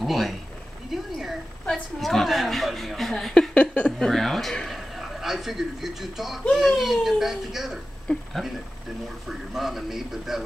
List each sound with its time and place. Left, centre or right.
0.0 s a woman's voice: centre
3.5 s speech: centre
4.0 s a man's voice: centre